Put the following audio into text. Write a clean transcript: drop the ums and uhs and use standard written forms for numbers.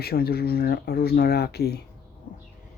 Usiądź różnoraki.